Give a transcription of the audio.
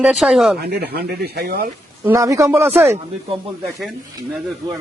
100 শাহিওয়াল। 100 100 সাইওয়াল। নাভি কম্বল আছে? আপনি কম্বল দেখেন, নেজের।